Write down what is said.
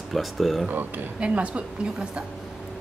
Plaster. Okay. Then must put new plaster?